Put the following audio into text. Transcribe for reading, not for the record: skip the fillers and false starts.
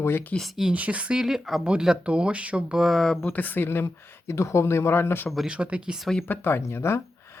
Якійсь іншій силі, або для того, щоб бути сильним і духовно, і морально, щоб вирішувати якісь свої питання. Да?